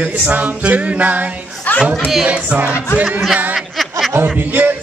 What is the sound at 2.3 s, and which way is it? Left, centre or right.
Music, right.